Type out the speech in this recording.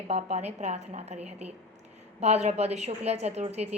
બાપાને પ્રાર્થના કરી હતી. ભાદ્રપદ શુક્લ ચતુર્થીથી.